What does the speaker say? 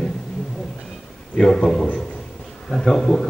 И он поможет. And help will.